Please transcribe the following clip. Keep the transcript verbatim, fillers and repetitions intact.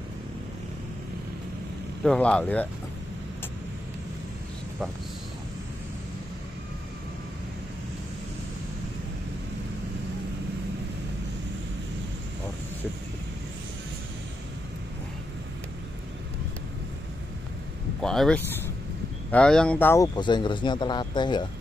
Duh, lali rek. Bagus. Orchid. Kok wis. Nah, yang tahu bahasa Inggrisnya telateh ya.